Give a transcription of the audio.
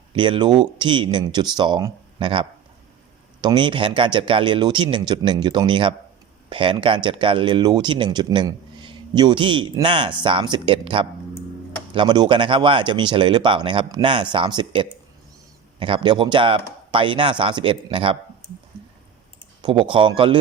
เรียนรู้ที่ 1.2 นะครับ ตรงนี้แผนการจัดการเรียนรู้ที่ 1.1 อยู่ตรงนี้ครับ แผนการจัดการเรียนรู้ที่ 1.1 อยู่ที่หน้า 31 ครับ เรามาดูกันนะครับว่าจะมีเฉลยหรือเปล่านะครับ หน้า 31 นะครับ เดี๋ยวผมจะไปหน้า 31 นะครับ ผู้ปกครองก็เลือก